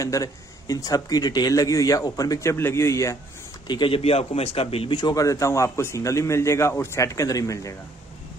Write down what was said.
अंदर इन सब की डिटेल लगी हुई है, ओपन पिक्चर भी लगी हुई है, ठीक है। जब भी आपको मैं इसका बिल भी शो कर देता हूँ, आपको सिंगल भी मिल जाएगा और सेट के अंदर भी मिल जाएगा।